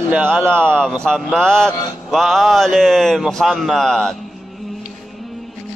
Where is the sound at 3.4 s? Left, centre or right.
Centre.